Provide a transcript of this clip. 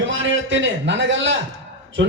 ಅಭಿಮಾನ ಹೇಳ್ತೀನಿ, ನನಗಲ್ಲ.